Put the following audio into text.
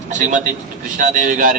శ్రీమతి కృష్ణాదేవి గారి.